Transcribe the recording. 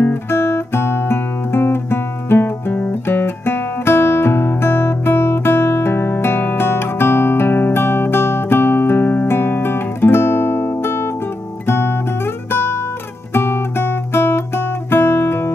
(no speech)